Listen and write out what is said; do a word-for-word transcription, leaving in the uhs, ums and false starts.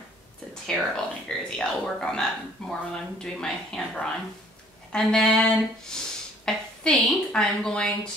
It's a terrible New Jersey. I'll work on that more when I'm doing my hand drawing. And then I think I'm going